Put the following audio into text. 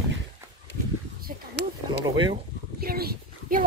Se camufla. No lo veo. Míralo ahí. Míralo.